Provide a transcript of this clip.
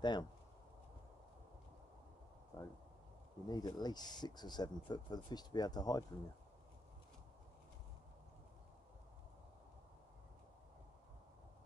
Down. So you need at least 6 or 7 foot for the fish to be able to hide from you.